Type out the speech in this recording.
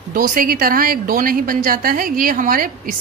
डोसे की तरह एक डो नहीं बन जाता है। ये हमारे इस